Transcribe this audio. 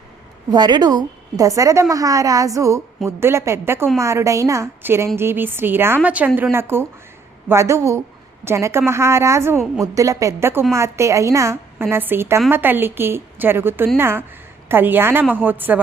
వరుడు దశరథ మహారాజు ముద్దుల పెద్ద కుమారుడైన చిరంజీవి శ్రీరామచంద్రునకు, వధువు జనక మహారాజు ముద్దుల పెద్ద కుమార్తె అయిన మన సీతమ్మ తల్లికి జరుగుతున్న కళ్యాణ మహోత్సవం.